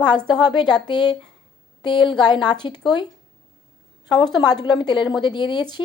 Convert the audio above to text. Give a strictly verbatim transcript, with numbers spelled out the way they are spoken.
ভাজতে হবে যাতে তেল গায়ে না ছিটকোয়। সমস্ত মাছগুলো আমি তেলের মধ্যে দিয়ে দিয়েছি।